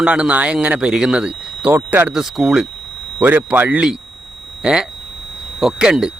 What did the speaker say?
കൊണ്ടാണ് നായ ഇങ്ങനെ പെരുകുന്നത്. തൊട്ടടുത്ത് സ്കൂള്, ഒരു പള്ളി ഒക്കെ ഉണ്ട്.